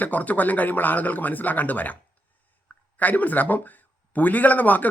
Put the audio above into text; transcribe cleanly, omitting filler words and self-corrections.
കുറച്ച് കൊല്ലം കഴിയുമ്പോൾ ആളുകൾക്ക് മനസ്സിലാക്കാണ്ട് വരാം. കാര്യം മനസ്സിലാവും. അപ്പം പുലികളെന്ന വാക്ക്.